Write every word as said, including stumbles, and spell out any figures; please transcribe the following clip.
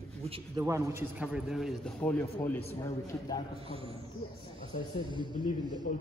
Which the one which is covered there is the Holy of Holies, where we keep the Ark of Covenant. Yes. As I said, we believe in the Old.